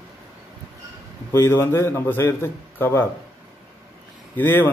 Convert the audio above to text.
இப்போ இது வந்து நம்ம செய்கிறது கபாப். இதே.